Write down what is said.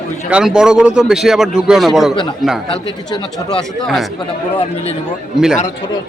কারণ বড় গরু তো বেশি আবার ঢুকবেও না, বড় ঢুকবে না। না। কালকে কিছু না ছোট আছে তো, আজকে কটা বড় আর মিলিয়ে নিবো। মিলায়। আরো ছোট।